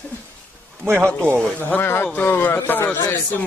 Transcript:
Мы готовы. Мы готовы ко всему.